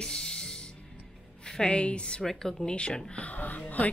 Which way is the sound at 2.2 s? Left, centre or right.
Centre.